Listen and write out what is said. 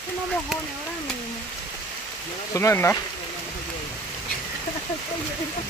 Unos mojones ahora mismo. Eso no es nada.